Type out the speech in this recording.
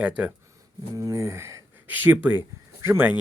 Это, щепи. Жмені.